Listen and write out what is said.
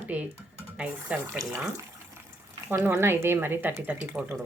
அப்படி நைஸாக விட்டுடலாம். ஒன்று ஒன்றா இதே மாதிரி தட்டி தட்டி போட்டுவிடுவோம்.